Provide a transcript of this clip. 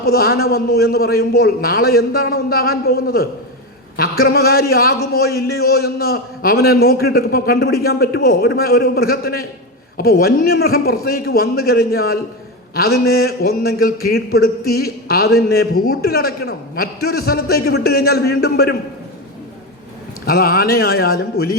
40 ആന വന്നു എന്ന് പറയുമ്പോൾ നാളെ എന്താണ് ഉണ്ടാകാൻ പോകുന്നത്? അക്രമകാരിയാകുമോ ഇല്ലയോ എന്ന് അവനെ നോക്കിയിട്ട് ഇപ്പം കണ്ടുപിടിക്കാൻ പറ്റുമോ ഒരു മൃഗത്തിനെ? അപ്പോൾ വന്യമൃഗം പുറത്തേക്ക് വന്നു കഴിഞ്ഞാൽ അതിനെ ഒന്നെങ്കിൽ കീഴ്പ്പെടുത്തി അതിനെ പൂട്ടിലടയ്ക്കണം. മറ്റൊരു സ്ഥലത്തേക്ക് വിട്ടു കഴിഞ്ഞാൽ വീണ്ടും വരും. അത് ആനയായാലും പുലി.